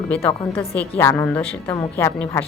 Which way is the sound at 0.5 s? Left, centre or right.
Left.